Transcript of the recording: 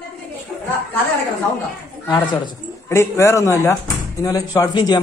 അടച്ചോ അടച്ചോ. എടി വേറൊന്നുമല്ല, ഇന്നുപോലെ short film ചെയ്യാൻ.